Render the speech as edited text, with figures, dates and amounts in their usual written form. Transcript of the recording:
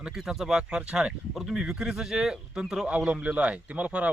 नक्कीच त्यांचा बाग फार छान आहे. परंतु मी विक्रीचं जे तंत्र अवलंबलेलं आहे ते मला फार.